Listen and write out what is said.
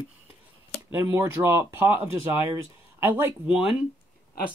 Then more draw, Pot of Desires. I like one.